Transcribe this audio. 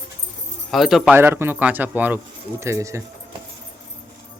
হয়তো পায়রার কোনো কাঁচা পর উঠে গেছে।